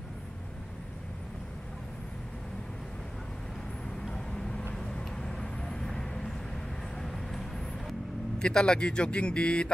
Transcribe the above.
Kita lagi jogging di